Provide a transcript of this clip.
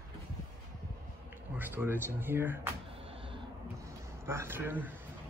More storage in here. Bathroom.